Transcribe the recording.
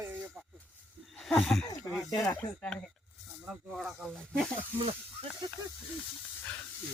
હમણાં.